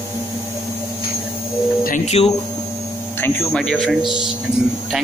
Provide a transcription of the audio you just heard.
Thank you, my dear friends, and thanks.